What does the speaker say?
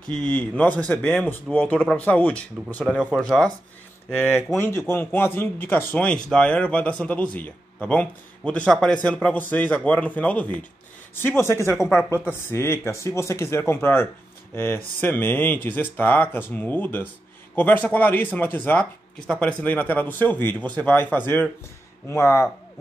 Que nós recebemos do autor da própria saúde, do professor Daniel Forjaz, com as indicações da erva da Santa Luzia, tá bom? Vou deixar aparecendo para vocês agora no final do vídeo. Se você quiser comprar plantas secas, se você quiser comprar sementes, estacas, mudas, conversa com a Larissa no WhatsApp, que está aparecendo aí na tela do seu vídeo. Você vai fazer uma